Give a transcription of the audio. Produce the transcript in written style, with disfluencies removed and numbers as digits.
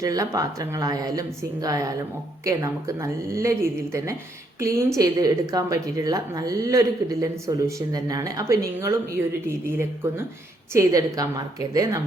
പാത്രങ്ങളായാലും സിങ്കായാലും ഒക്കെ നമുക്ക് നല്ല രീതിയിൽ തന്നെ ക്ലീൻ ചെയ്ത് എടുക്കാൻ പറ്റിയിട്ടുള്ള നല്ലൊരു കിടിലൻ സൊല്യൂഷൻ തന്നെയാണ്. അപ്പോൾ നിങ്ങളും ഈ ഒരു രീതിയിലൊക്കെ ഒന്ന് ചെയ്തെടുക്കാൻ മറക്കരുത്.